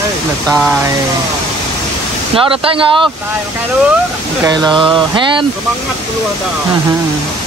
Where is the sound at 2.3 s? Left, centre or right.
Centre.